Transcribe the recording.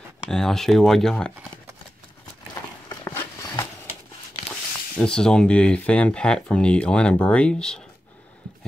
And I'll show you what I got. This is going to be a fan pack from the Atlanta Braves.